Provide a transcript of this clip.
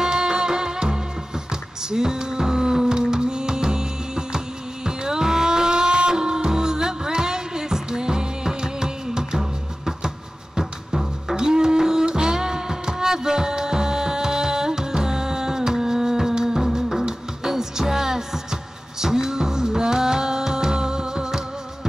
To me, oh, the greatest thing you ever learn is just to love.